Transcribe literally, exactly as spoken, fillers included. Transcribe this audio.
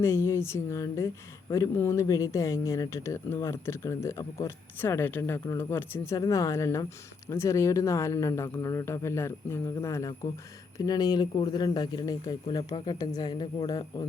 നെയ്യ് ഒഴിച്ചിങ്ങാണ്ട് ഒരു മൂന്ന് പിടി തേങ്ങയാണ് ഇട്ടിട്ട് ഒന്ന് വറുത്തെടുക്കണത്. അപ്പോൾ കുറച്ച് അടയായിട്ട് ഉണ്ടാക്കണുള്ളൂ. കുറച്ചെന്ന് വെച്ചാൽ നാലെണ്ണം, ചെറിയൊരു നാലെണ്ണം ഉണ്ടാക്കണുള്ളൂ കേട്ടോ. അപ്പോൾ എല്ലാവരും ഞങ്ങൾക്ക് നാലാക്കും. പിന്നെ ആണെങ്കിൽ കൂടുതൽ ഉണ്ടാക്കിയിട്ടുണ്ടെങ്കിൽ കഴിക്കൂല. അപ്പോൾ ആ കട്ടൻ ചായന്റെ കൂടെ.